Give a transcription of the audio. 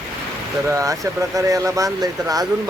तर अशा प्रकारे याला बांधलंय. तर अजून.